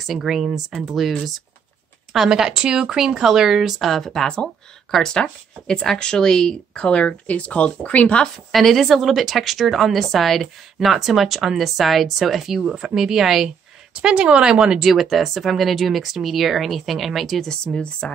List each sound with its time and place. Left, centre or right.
0.0 s speech: centre
2.2 s speech: centre
3.8 s speech: centre
6.7 s speech: left
8.5 s speech: centre
14.0 s speech: right
14.9 s speech: centre
17.7 s speech: centre